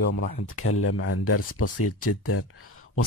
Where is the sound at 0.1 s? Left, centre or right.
Left.